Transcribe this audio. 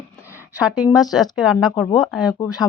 Shirting মাছ আজকে রান্না করব। খুব।